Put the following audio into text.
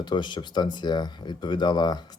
Для того, щоб станція відповідала.